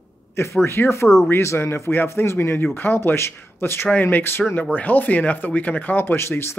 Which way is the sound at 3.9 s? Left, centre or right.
Left.